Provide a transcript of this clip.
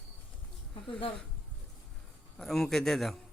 Apple ধরো। আর মুখে দিয়ে দাও।